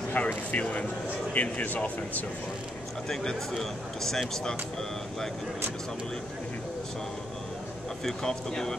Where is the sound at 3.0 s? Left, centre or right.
Centre.